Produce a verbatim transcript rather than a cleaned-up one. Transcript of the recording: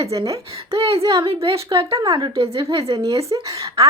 ভেজে নেই। তো এই যে আমি বেশ কয়েকটা নান রুটি যে ভেজে নিয়েছি। আর।